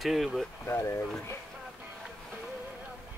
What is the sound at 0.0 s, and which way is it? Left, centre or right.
Speech, centre.